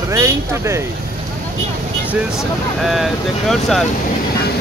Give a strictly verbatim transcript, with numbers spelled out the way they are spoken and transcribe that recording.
Rain today, since uh, the crowds are.